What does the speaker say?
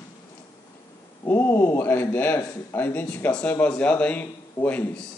O RDF, a identificação é baseada em URIs.